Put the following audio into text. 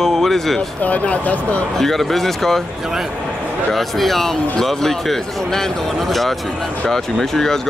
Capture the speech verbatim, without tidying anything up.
What is this? Uh, no, that's the. That's You got a business card? Yeah, right. Got you. The, um, uh, Lovely Kicks. This is Orlando. Another Got you. Got you. Make sure you guys go.